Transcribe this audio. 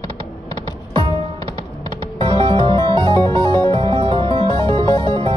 (no speech)